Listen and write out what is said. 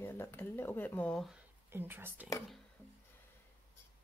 Look a little bit more interesting.